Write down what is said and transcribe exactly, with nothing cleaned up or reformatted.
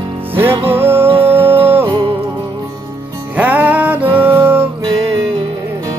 Devil out of me.